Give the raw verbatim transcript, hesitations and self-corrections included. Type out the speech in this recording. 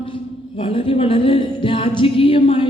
വളരെ വളരെ രാജകീയമായ.